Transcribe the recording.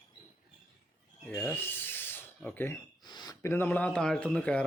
Yes, okay. പിന്നെ നമ്മൾ ആ താഴത്തുനിന്ന് കയറാൻ.